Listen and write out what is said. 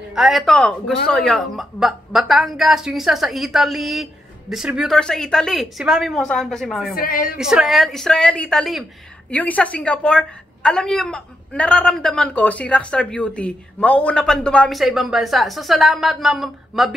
Ah, eto, gusto, Batangas, yung isa sa Italy, distributor sa Italy. Si mami mo, saan ba si mami mo? Israel po. Israel, Italy. Yung isa Singapore. Alam niyo yung nararamdaman ko, si Rockstar Beauty, mauuna pang dumami sa ibang bansa. So, salamat, Ma'am.